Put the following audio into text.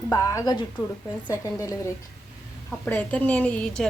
బాగా జుట్టు ఊడిపోయింది సెకండ్ డెలివరీకి. అప్పుడైతే నేను ఈ.